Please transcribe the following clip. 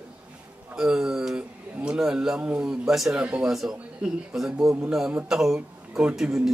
Mun naa làmb Bachara Papa Sow. Parce que boobu mun naa ma taxaw kaw tribune.